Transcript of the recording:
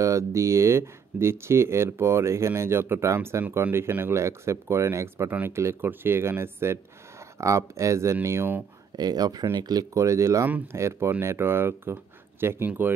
দিয়ে দিচ্ছি। এরপর এখানে যত terms and condition এগুলো অ্যাকসেপ্ট করে নেক্সট বাটনে ক্লিক করছি। এখানে set up as a new এই অপশনে ক্লিক করে দিলাম। এরপর নেটওয়ার্ক চেকিং করে।